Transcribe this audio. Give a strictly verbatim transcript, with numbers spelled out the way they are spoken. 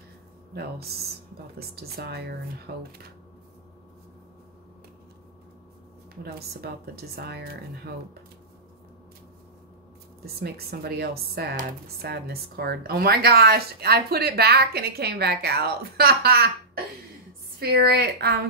What else about this desire and hope? What else about the desire and hope? This makes somebody else sad. The sadness card. Oh my gosh. I put it back and it came back out. Spirit, I'm